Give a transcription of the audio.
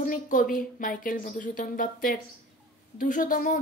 আধুনিক কবি মাইকেল মধুসূদন দত্তের 200তম।